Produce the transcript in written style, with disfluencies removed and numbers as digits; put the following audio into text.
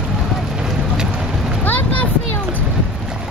Hoppa,